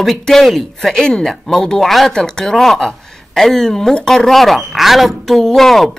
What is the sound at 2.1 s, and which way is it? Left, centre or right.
A woman's voice, centre.